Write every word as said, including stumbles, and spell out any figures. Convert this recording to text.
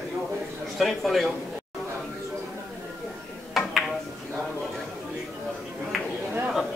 Streep van Leo.